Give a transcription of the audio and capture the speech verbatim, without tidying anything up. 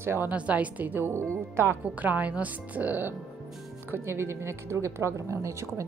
Sve ona zaista ide u takvu krajnost. Kod nje vidim i neke druge programe, ali neću komentariti.